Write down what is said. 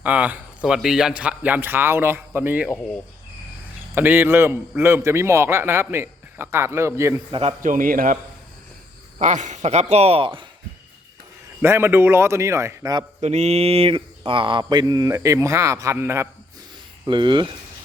สวัสดียามเช้าเนาะตอนนี้โอ้โห ตอนนี้เริ่มจะมีหมอกแล้วนะครับนี่อากาศเริ่มเย็นนะครับ ช่วงนี้นะครับ อ่ะนะครับก็ เดี๋ยวให้มาดูล้อตัวนี้หน่อยนะครับ ตัวนี้ เป็น M 5000นะครับ หรือ